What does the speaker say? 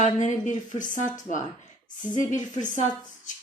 Bir fırsat var. Size bir fırsat.